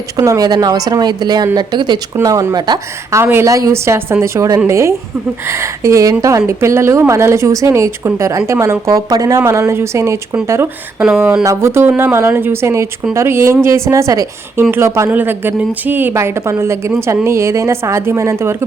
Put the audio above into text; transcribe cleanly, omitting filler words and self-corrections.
తెచ్చుకున్నాం, ఏదన్నా అవసరం అయిద్దిలే అన్నట్టుగా తెచ్చుకున్నాం అనమాట. ఆమె ఎలా యూస్ చేస్తుంది చూడండి. ఏంటో అండి, పిల్లలు మనల్ని చూసే నేర్చుకుంటారు. అంటే మనం కోప్పడినా మనల్ని చూసే నేర్చుకుంటారు, మనం నవ్వుతూ ఉన్నా మనల్ని చూసే నేర్చుకుంటారు. ఏం చేసినా సరే ఇంట్లో పనుల దగ్గర నుంచి బయట పనుల దగ్గర నుంచి అన్నీ ఏదైనా సాధ్యమైనంత వరకు.